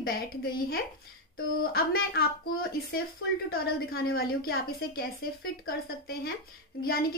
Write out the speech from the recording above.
बैठ गई है। तो अब मैं आपको इसे फुल ट्यूटोरियल दिखाने वाली हूँ कि आप इसे कैसे फिट कर सकते हैं, यानी कि।